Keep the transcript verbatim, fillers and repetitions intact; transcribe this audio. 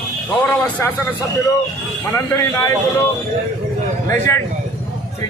గౌరవ శాసనసభ్యులు, మనందరి నాయకులు, లెజెండ్ శ్రీ.